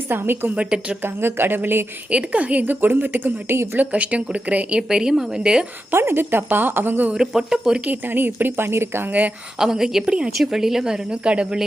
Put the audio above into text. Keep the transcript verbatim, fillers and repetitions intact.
சாமி கும்பிட்டுட்டு இருக்காங்க. கடவுளே, எதுக்காக எங்கள் குடும்பத்துக்கு மட்டும் இவ்வளோ கஷ்டம் கொடுக்குற? என் பெரியம்மா வந்து பண்ணது தப்பா? அவங்க ஒரு பொட்டை பொறுக்கியை தானே இப்படி பண்ணியிருக்காங்க. அவங்க எப்படியாச்சும் வெளியில் வரணும் கடவுளே.